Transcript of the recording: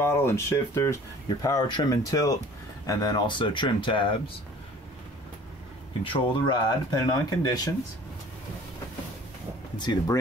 Throttle and shifters, your power trim and tilt, and then also trim tabs. Control the ride depending on conditions. You can see the